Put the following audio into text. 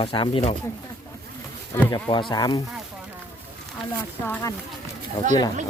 .3พี่น้อง อันนี้ก็ป.3 เอาหลอดซอกัน เอาที่ละ